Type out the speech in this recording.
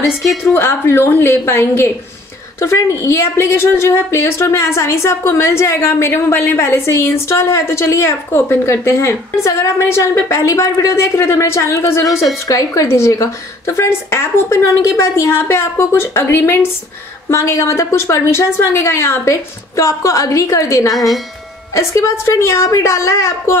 इसके थ्रू आप लोन ले पाएंगे। तो फ्रेंड ये एप्लीकेशन जो है प्ले स्टोर में आसानी से आपको मिल जाएगा। मेरे मोबाइल में पहले से ही इंस्टॉल है, तो चलिए आपको ओपन करते हैं। फ्रेंड्स अगर आप मेरे चैनल पे पहली बार वीडियो देख रहे हो तो मेरे चैनल को जरूर सब्सक्राइब कर दीजिएगा। तो friends app open होने के बाद यहाँ पे आपको कुछ अग्रीमेंट्स मांगेगा, मतलब कुछ परमिशंस मांगेगा यहाँ पे, तो आपको अग्री कर देना है। इसके बाद फ्रेंड यहाँ पे डालना है आपको।